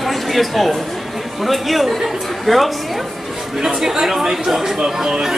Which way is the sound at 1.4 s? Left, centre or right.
Centre.